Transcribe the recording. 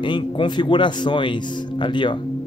Em configurações, ali ó.